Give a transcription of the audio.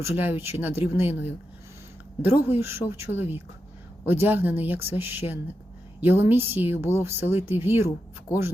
Кружляючи над рівниною. Дорогою йшов чоловік, одягнений як священник. Його місією було вселити віру в кожного.